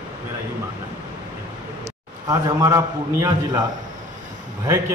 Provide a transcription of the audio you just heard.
मेरा यही मानना है। आज हमारा पूर्णिया जिला भय के।